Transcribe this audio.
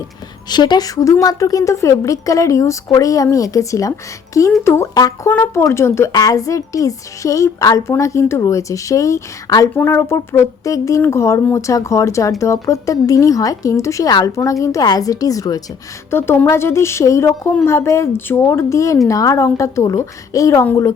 সেটা শুধুমাত্র কিন্তু fabric colour use করেই আমি এঁকেছিলাম, কিন্তু এখনও পর্যন্ত as it is সেই আলপনা কিন্তু রয়েছে। সেই আলপনার ওপর প্রত্যেক দিন ঘর মোছা, ঘর ঝাড় দেওয়া প্রত্যেক দিনই হয়, কিন্তু সেই আলপনা কিন্তু as it is রয়েছে। তো তোমরা যদি সেই রকমভাবে জোর দিয়ে না রঙটা তোলো, এই রঙগুলো।